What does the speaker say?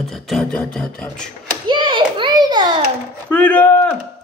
Yay, freedom! Freedom!